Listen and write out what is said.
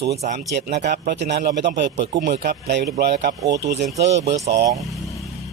037 นะครับ เพราะฉะนั้นเราไม่ต้องเปิดคู่มือครับไปเรียบร้อยแล้วครับ O2 sensor เบอร์ 2